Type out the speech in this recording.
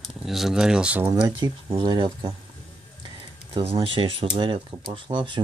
Загорелся логотип, зарядка. Это означает, что зарядка пошла, все.